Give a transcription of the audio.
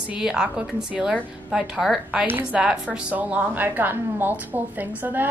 Aqua Concealer by Tarte. I use that for so long. I've gotten multiple things of that.